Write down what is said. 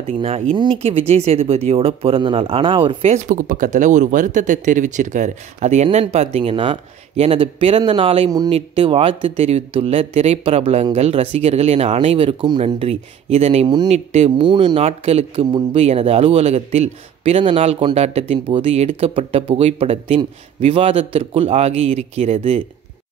பார்த்தீங்கன்னா இன்றைக்கி விஜய் சேதுபதியோட பிறந்த நாள். ஆனால் அவர் ஃபேஸ்புக் பக்கத்தில் ஒரு வருத்தத்தை தெரிவிச்சிருக்காரு. அது என்னன்னு பார்த்தீங்கன்னா, எனது பிறந்த நாளை முன்னிட்டு வாழ்த்து தெரிவித்துள்ள திரைப்பிரபலங்கள், ரசிகர்கள் என அனைவருக்கும் நன்றி. இதனை முன்னிட்டு 3 நாட்களுக்கு முன்பு எனது அலுவலகத்தில் பிறந்த நாள் கொண்டாட்டத்தின் போது எடுக்கப்பட்ட புகைப்படத்தின் விவாதத்திற்குள் ஆகி இருக்கிறது.